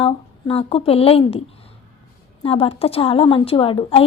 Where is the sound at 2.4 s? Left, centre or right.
Left.